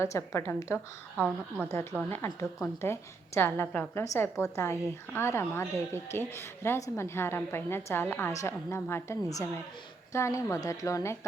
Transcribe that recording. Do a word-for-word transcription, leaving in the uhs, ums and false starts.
చెప్పడంతో అవును, మొదట్లోనే అడ్డుకుంటే చాలా ప్రాబ్లమ్స్ అయిపోతాయి. ఆ రమాదేవికి రాజమణిహారం పైన చాలా ఆశ ఉన్నమాట నిజమే. కానీ మొదట్లోనే.